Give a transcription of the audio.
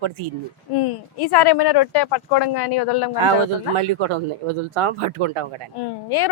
కూడా తీరింది. ఈసారి ఏమైనా రొట్టె పట్టుకోవడం కానీ వదలడం కానీ జరుగుతుందా? మళ్ళీ కూడా ఉంది, వదులుతాం, పట్టుకుంటాం కూడా. ఏ.